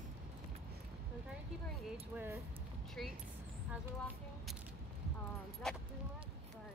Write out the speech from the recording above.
So I'm trying to keep her engaged with treats as we're walking. Not too much, but.